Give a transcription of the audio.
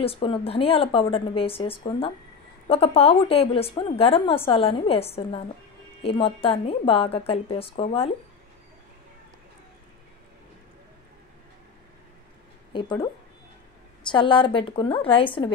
Spoon ధనియాల పౌడర్ని వేసేసుకుందాం. ఒక పావు టేబుల్ స్పూన్ గరం మసాలాని వేస్తున్నాను. ఈ మొత్తాన్ని బాగా కలిపేసుకోవాలి. ఇప్పుడు చల్లారబెట్టుకున్న రైస్ని.